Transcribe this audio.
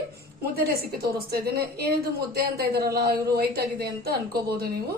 ಮುದ್ದೆ ರೆಸಿಪಿ ತೋರಿಸ್ತಾ ಇದ್ದೀನಿ. ಏನಿದು ಮುದ್ದೆ ಅಂತ ಇದಾರಲ್ಲ ಇವರು, ವೈಟ್ ಆಗಿದೆ ಅಂತ ಅನ್ಕೋಬಹುದು ನೀವು.